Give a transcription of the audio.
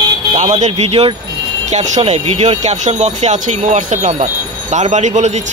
আমাদের ভিডিওর ক্যাপশন বক্সে আছে imo WhatsApp number, বারবারই বলে দিচ্ছি।